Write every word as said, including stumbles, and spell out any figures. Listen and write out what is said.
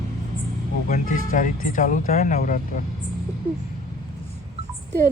ઓગણત્રીસ તારીખથી ચાલુ થાય નવરાત્ર. તે.